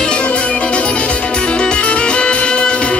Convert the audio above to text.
(no speech)